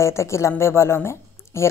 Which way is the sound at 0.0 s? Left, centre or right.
Left.